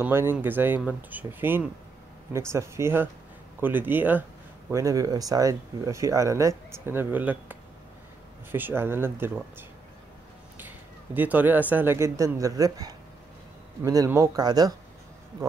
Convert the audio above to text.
Mining زي ما أنتم شايفين نكسب فيها كل دقيقة. وهنا بيبقى ساعات بيبقى فيه إعلانات، هنا بيقولك مفيش إعلانات دلوقتي. دي طريقة سهلة جدا للربح من الموقع ده.